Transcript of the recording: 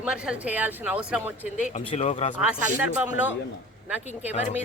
విమర్శలు చేయాల్సిన అవసరం వచ్చింది. ఆ సందర్భంలో నాకు ఇంకెవరి మీద